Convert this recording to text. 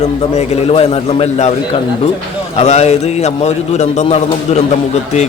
ദുരന്ത മേഖലയിൽ വയനാട്ടിൽ നമ്മൾ എല്ലാവരും കണ്ടു. അതായത് നമ്മ ഒരു ദുരന്തം നടന്ന ദുരന്ത മുഖത്തേക്ക്.